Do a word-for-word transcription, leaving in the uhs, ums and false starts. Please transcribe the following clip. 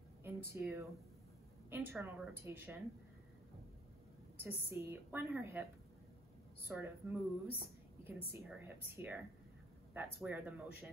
Into internal rotation to see when her hip sort of moves. You can see her hips here. That's where the motion.